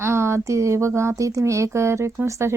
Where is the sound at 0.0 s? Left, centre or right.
Right.